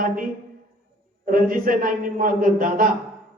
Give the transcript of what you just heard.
Ranjit Naik Nimbalkar Dada.